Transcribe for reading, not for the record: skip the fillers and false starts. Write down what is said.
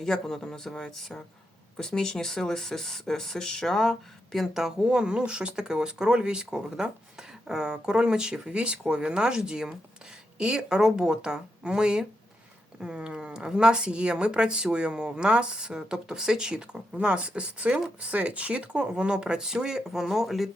Як воно там називається? Космічні сили США, Пентагон, ну, щось таке ось, король військових, да? Король мечів, військові, наш дім і робота. В нас є, ми працюємо, в нас, тобто все чітко. В нас з цим все чітко, воно працює, воно літає.